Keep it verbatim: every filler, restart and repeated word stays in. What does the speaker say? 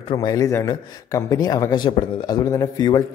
മൈലേജാണ് company അവകാശപ്പെടുന്നത്. അതുപോലെ തന്നെ ഫ്യൂവൽ.